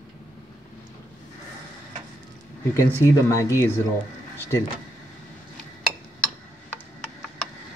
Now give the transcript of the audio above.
You can see the Maggi is raw still.